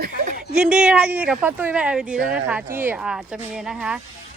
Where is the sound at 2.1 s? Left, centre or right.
Right.